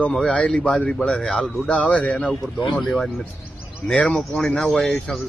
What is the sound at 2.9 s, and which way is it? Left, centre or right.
Speech, centre.